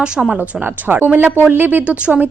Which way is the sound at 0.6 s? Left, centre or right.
Right.